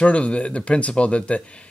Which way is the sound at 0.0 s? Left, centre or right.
Left.